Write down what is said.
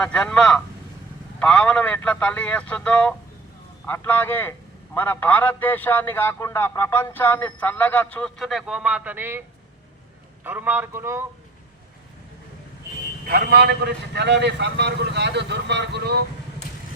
జన్మ పావనం ఎట్లా తల్లి చేస్తుందో అట్లాగే మన భారతదేశాన్ని కాకుండా ప్రపంచాన్ని చల్లగా చూస్తూనే గోమాతని దుర్మార్గులు, ధర్మాన్ని గురించి తెలియని సన్మార్గులు కాదు, దుర్మార్గులు.